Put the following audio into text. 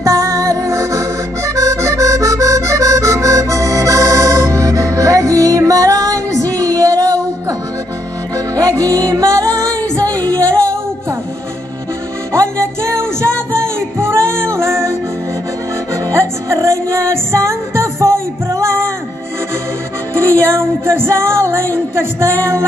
É Guimarães e Arouca, é Guimarães e Arouca. Olha que eu já dei por ela, a Rainha Santa foi para lá, queria um casal em Castela.